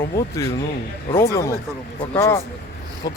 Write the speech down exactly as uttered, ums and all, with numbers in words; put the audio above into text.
Роботою, ну, робимо. Велика робота, Поки, нічого.